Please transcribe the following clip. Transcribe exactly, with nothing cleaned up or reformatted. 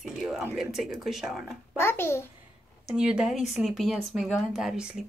See you. I'm gonna take a quick shower now. Bye. Bobby. And your daddy's sleeping. Yes, Miguel and daddy's sleeping.